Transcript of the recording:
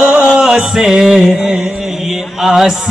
से ये।